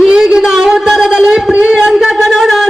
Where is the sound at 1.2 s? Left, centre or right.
Centre.